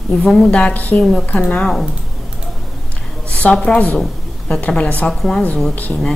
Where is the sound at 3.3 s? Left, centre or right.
Left.